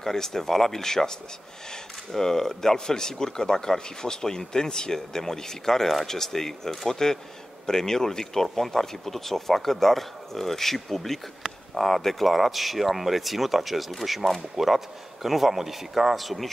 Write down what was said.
Care este valabil și astăzi. De altfel, sigur că dacă ar fi fost o intenție de modificare a acestei cote, premierul Victor Ponta ar fi putut să o facă, dar și public a declarat și am reținut acest lucru și m-am bucurat că nu va modifica sub nicio